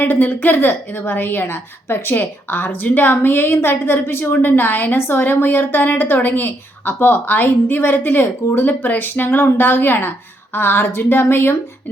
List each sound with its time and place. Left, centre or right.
0.0 s a woman's voice: left